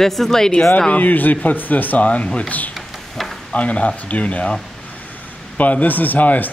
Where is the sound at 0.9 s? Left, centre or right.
Left.